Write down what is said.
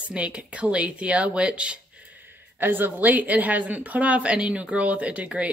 Snake Calathea, which as of late it hasn't put off any new growth. It did great